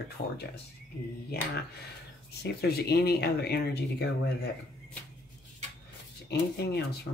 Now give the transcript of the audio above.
Towards us. Yeah. See if there's any other energy to go with it. Is there anything else from